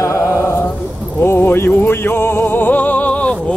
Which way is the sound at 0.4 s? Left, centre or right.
Left.